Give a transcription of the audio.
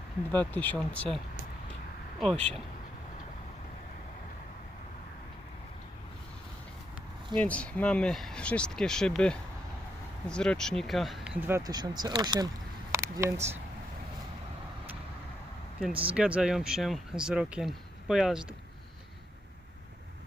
2008. Więc mamy wszystkie szyby z rocznika 2008, więc zgadzają się z rokiem pojazdu.